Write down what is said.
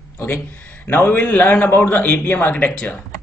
Okay, now we will learn about the APM architecture.